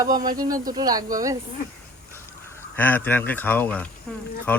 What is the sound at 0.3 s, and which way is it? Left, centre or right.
Speech, centre.